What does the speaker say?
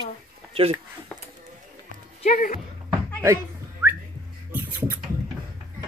Jersey. Hey.